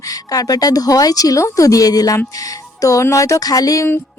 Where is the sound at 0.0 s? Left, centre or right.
Left.